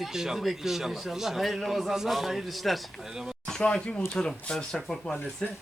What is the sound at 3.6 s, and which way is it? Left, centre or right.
Speech, centre.